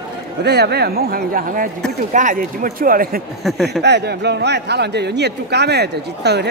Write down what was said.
Kuv tej yog peb Hmoob heev cas heev tsis pub tsuj kab ces tsis muaj tshuaj li. Peb cov nploog no thab los ntshe yuav nyiaj tsuj kab me tseem tsis tawg thiab.